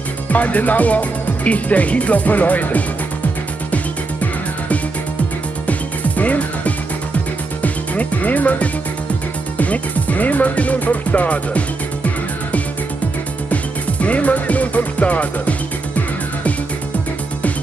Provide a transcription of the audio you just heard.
Adenauer ist der Hitler von heute. Niemand in unserem Staate. Niemand in unserem Staate.